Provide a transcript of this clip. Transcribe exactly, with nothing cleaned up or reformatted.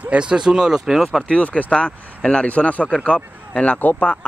Este es uno de los primeros partidos que está en la Arizona Soccer Cup, en la Copa.